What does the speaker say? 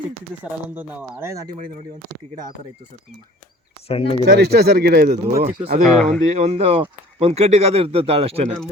ಚಿಕ್ಕಿತ್ತು sir. ಅದೊಂದು ನಾವು ಹಳೆ ನಾಟಿ ಮಾಡಿ ನೋಡಿ, ಒಂದು ಚಿಕ್ಕ ಗಿಡ ಆ ಥರ ಇತ್ತು ಸರ್ ತುಂಬಾ. ಸಣ್ಣ ಗಿಡ. ಸರ್, ಇಷ್ಟೇ ಸರ್ ಗಿಡ ಇದ್ದದ್ದು. ಅದು ಒಂದು ಒಂದು ಒಂದು ಕಡ್ಡಿಗಾದ್ರೂ ಇರ್ತದೆ ತಾಳು ಅಷ್ಟೇ.